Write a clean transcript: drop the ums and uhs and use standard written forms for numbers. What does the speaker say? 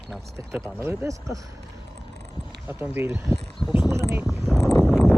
15 титанових дисках. Автомобіль обслужений.